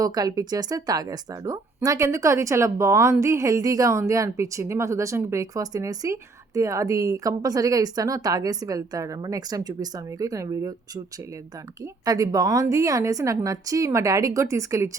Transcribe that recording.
కలిపిచ్చేస్తే తాగేస్తాడు. నాకెందుకో అది చాలా బావుంది, హెల్తీగా ఉంది అనిపించింది. మా సుదర్శన్కి బ్రేక్ఫాస్ట్ తినేసి అది కంపల్సరీగా ఇస్తాను. అది తాగేసి వెళ్తాడనమాట. నెక్స్ట్ టైమ్ చూపిస్తాను మీకు. ఇక్కడ నేను వీడియో షూట్ చేయలేదు దానికి. అది బావుంది అనేసి నాకు నచ్చి మా డ్యాడీకి కూడా తీసుకెళ్ళి ఇచ్చాను.